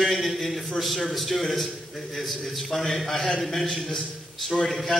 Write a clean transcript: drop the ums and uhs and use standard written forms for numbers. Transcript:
In the first service too, it's funny, I hadn't mentioned this story to Kathy.